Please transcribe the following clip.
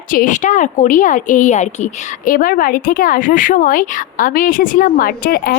চেষ্টা করি আর এই আর কি। এবার বাড়ি থেকে আসার সময় আমি এসেছিলাম মার্চের 1।